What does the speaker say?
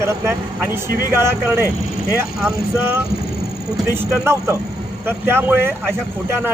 करत नाही आणि शिवीगाळा करणे हे आमचं उद्दिष्ट नव्हतं. तर त्यामुळे अशा खोट्या.